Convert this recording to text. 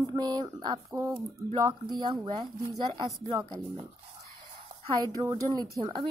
में आपको ब्लॉक दिया हुआ है, these are S block element, hydrogen, lithium. अब।